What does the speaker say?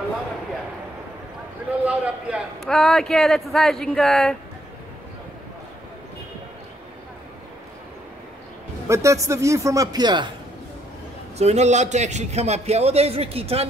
Allowed up here. We're not allowed up here. Okay, that's as high as you can go. But that's the view from up here. So we're not allowed to actually come up here. Oh, there's Ricky. Tiny.